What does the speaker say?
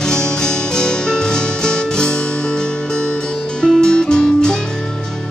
(no speech)